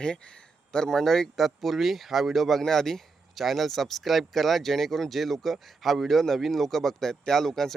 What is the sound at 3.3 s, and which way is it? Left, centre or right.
Speech, centre.